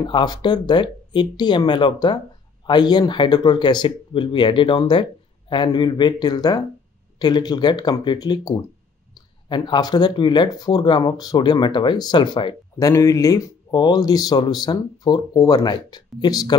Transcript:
After that, 80 ml of the IN hydrochloric acid will be added on that, and we will wait till it will get completely cool. And after that, we will add 4 gram of sodium metabisulfite. Then we will leave all this solution for overnight. Its color